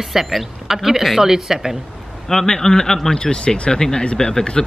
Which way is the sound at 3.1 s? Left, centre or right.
Left.